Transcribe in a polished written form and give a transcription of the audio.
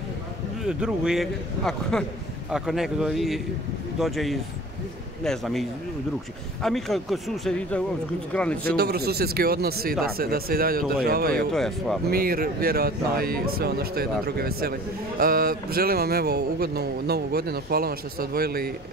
Drugo je ako neko dođe iz, ne znam, iz drugčije. A mi kao susjedi, kod granice. Su dobro susjedski odnosi da se i dalje održavaju. To je stvarno. Mir, vjerojatno, i sve ono što jedne druge veseli. Želim vam evo ugodnu novu godinu, hvala vam što ste odvojili.